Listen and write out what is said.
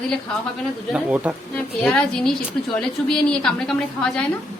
দিলে খাওয়া হবে না দুজনে। ওটা হ্যাঁ, পেয়ারা জিনিস একটু জলে চুবিয়ে নিয়ে কামড়ে কামড়ে খাওয়া যায় না?